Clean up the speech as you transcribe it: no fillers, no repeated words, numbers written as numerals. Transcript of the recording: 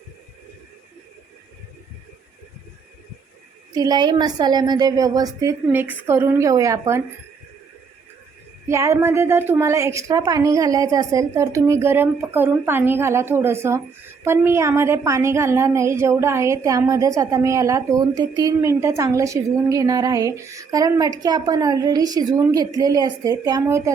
तिलाही मसाल्यामध्ये व्यवस्थित मिक्स करून घेऊया आपण. यामध्ये जर तुम्हाला एक्स्ट्रा पाणी घालायचं असेल तर तुम्ही गरम करून पाणी घाला थोडंसं, पण मी यामध्ये पाणी घालणार नाही. जेवढं आहे त्यामध्येच आता मी याला 2 ते 3 मिनटं चांगलं शिजवून घेणार आहे, कारण मटकी आपण ऑलरेडी शिजवून घेतलेली असते, त्यामुळे त्याला.